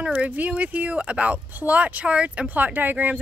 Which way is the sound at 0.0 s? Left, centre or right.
Right.